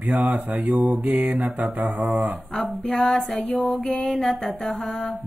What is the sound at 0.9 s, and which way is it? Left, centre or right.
Mantra, centre.